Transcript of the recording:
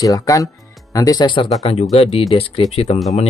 Silahkan, nanti saya sertakan juga di deskripsi teman-teman.